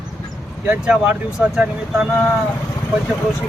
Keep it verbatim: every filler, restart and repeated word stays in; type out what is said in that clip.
यांच्या वाढदिवसाच्या निमित्तानं पंचक्रोशी.